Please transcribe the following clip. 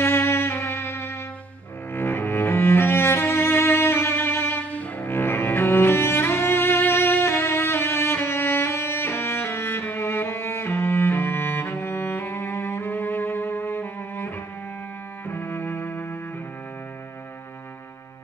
(no speech)